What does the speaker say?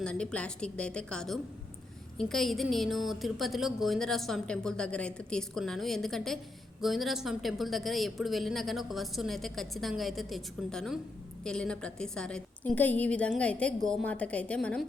ఉందండి, ప్లాస్టిక్ది అయితే కాదు. ఇంకా ఇది నేను తిరుపతిలో గోవిందరాజ స్వామి టెంపుల్ దగ్గర అయితే తీసుకున్నాను. ఎందుకంటే గోవిందరాజ స్వామి టెంపుల్ దగ్గర ఎప్పుడు వెళ్ళినా కానీ ఒక వస్తువుని అయితే ఖచ్చితంగా అయితే తెచ్చుకుంటాను వెళ్ళిన ప్రతిసారి. ఇంకా ఈ విధంగా అయితే గోమాతకైతే మనం.